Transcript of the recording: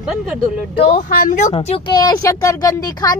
बंद कर दो लड्डू। तो हम रुक चुके हैं शकरकंदी खाने।